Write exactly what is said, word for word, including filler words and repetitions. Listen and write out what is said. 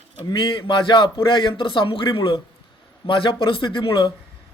मी माझ्या अपुऱ्या यंत्रसामुग्रीमुळं, माझ्या परिस्थितीमुळं.